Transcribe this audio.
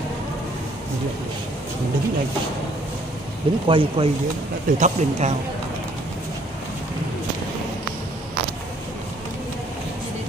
Mình đứng đây, đứng quay quay từ thấp lên cao.